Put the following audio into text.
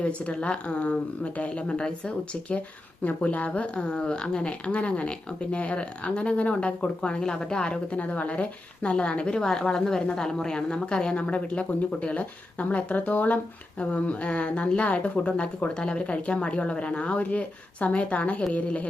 വെച്ചിട്ടുള്ള മറ്റേ lemon rice, ഉച്ചയ്ക്ക് പുലാവ്, അങ്ങനെ അങ്ങനെ അങ്ങനെ പിന്നെ അങ്ങനെ അങ്ങനെ ഉണ്ടാക്കി കൊടുക്കുകയാണെങ്കിൽ അവരുടെ ആരോഗ്യത്തിന് അത് വളരെ നല്ലതാണ്. ഇവർ വളർന്നു വരുന്ന തലമുറയാണ്. നമുക്കറിയാം, നമ്മുടെ വീട്ടിലെ കുഞ്ഞു കുട്ടികൾ നമ്മൾ എത്രത്തോളം നല്ലതായിട്ട് ഫുഡ് ഉണ്ടാക്കി കൊടുത്താൽ അവർ കഴിക്കാൻ മടിയുള്ളവരാണ്. ആ ഒരു സമയത്താണ് പേരിൽ.